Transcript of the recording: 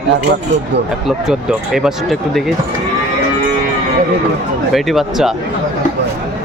1 লাখ 14। 1 লক্ষ 14। এই বাচ্চাটা একটু দেখি। বেটি বাচ্চা।